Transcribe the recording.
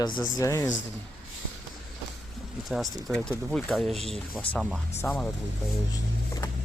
Ze jezdni. I teraz tutaj to dwójka jeździ chyba sama. Sama ta dwójka jeździ.